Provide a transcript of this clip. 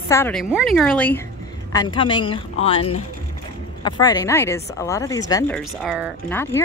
Saturday morning early and coming on a Friday night is a lot of these vendors are not here.